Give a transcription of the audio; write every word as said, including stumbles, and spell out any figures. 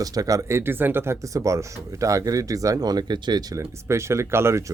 টাকা। আর এই ডিজাইনটা থাকতেছে বারোশো। এটা আগেরই ডিজাইন, অনেকে চেয়েছিলেন, স্পেশালি কালারের জন্য।